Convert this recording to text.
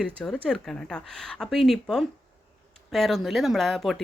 ചോറ് ചേർക്കണം കേട്ടോ. അപ്പോൾ ഇനിയിപ്പം വേറെ ഒന്നുമില്ല, നമ്മൾ പോട്ടി.